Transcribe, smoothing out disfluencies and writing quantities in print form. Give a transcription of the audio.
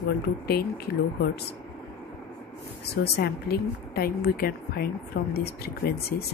Equal to 10 kilohertz. So sampling time we can find from these frequencies.